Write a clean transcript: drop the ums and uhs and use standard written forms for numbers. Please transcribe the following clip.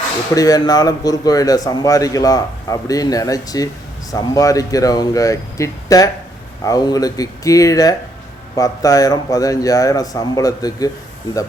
எப்படி வேணாலும் குறுக்கு வழியில் சம்பாதிக்கலாம் அப்படின்னு நினச்சி சம்பாதிக்கிறவங்க கிட்ட அவங்களுக்கு கீழே 10,000 15,000 சம்பளத்துக்கு இந்த.